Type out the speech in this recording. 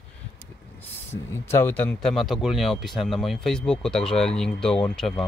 Cały ten temat ogólnie opisałem na moim Facebooku, także link dołączę Wam.